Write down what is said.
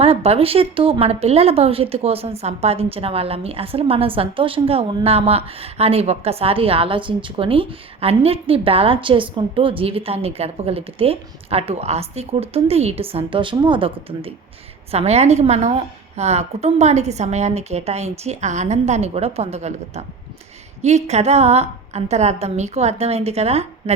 మన భవిష్యత్తు, మన పిల్లల భవిష్యత్తు కోసం సంపాదించిన వాళ్ళమి అసలు మనం సంతోషంగా ఉన్నామా అని ఒక్కసారి ఆలోచించుకొని అన్నిటినీ బ్యాలెన్స్ చేసుకుంటూ జీవితాన్ని గడపగలిగితే అటు ఆస్తి కూడుతుంది, ఇటు సంతోషము దక్కుతుంది. సమయానికి మనం కుటుంబానికి సమయాన్ని కేటాయించి ఆ ఆనందాన్ని కూడా పొందగలుగుతాం. ఈ కథ అంతరార్థం మీకు అర్థమైంది కదా.